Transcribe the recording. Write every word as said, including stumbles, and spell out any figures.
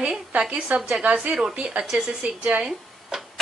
ताकि सब जगह से रोटी अच्छे से सिक जाए।